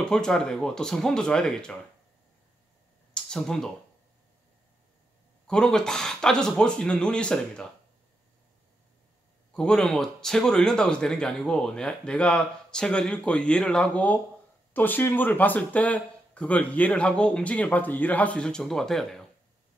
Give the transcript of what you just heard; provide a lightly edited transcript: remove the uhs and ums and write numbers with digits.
볼 줄 알아야 되고 또 성품도 좋아야 되겠죠. 성품도. 그런 걸 다 따져서 볼 수 있는 눈이 있어야 됩니다. 그거를 뭐 책으로 읽는다고 해서 되는 게 아니고 내가 책을 읽고 이해를 하고 또 실물을 봤을 때 그걸 이해를 하고 움직임을 봤을 때 이해를 할 수 있을 정도가 돼야 돼요.